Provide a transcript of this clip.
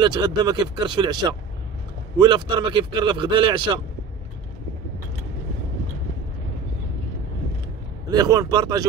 تغدى ما كيفكرش في العشاء، ولا فطر ما كيفكر لا في غدا لا عشاء. الاخوان بارطاجيو.